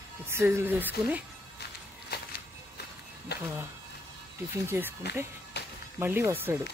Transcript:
ఎక్సర్సైజ్లు చేసుకుని ఇంకా టిఫిన్ చేసుకుంటే మళ్ళీ వస్తాడు.